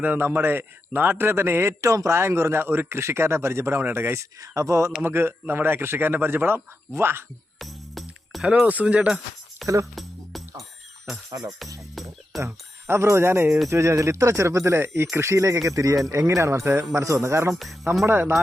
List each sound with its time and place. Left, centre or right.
0.2 s speech: right
4.2 s speech: right
5.0 s speech: right
7.6 s music: centre
8.6 s speech: right
9.9 s music: centre
11.3 s speech: right
12.0 s speech: centre
12.4 s speech: right
13.7 s speech: right
15.6 s speech: right